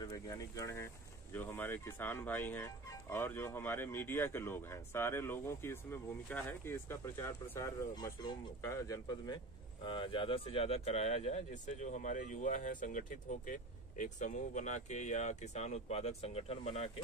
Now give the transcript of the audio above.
वैज्ञानिक गण हैं, जो हमारे किसान भाई हैं और जो हमारे मीडिया के लोग हैं, सारे लोगों की इसमें भूमिका है कि इसका प्रचार प्रसार मशरूम का जनपद में ज्यादा से ज्यादा कराया जाए, जिससे जो हमारे युवा हैं संगठित होके एक समूह बना के या किसान उत्पादक संगठन बना के।